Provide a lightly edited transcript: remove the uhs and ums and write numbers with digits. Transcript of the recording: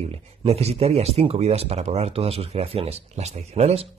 Necesitarías 5 vidas para probar todas sus creaciones, las tradicionales.